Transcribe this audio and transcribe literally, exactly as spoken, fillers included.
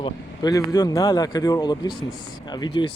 Böyle bir video ne alaka diyor olabilirsiniz. Ya video.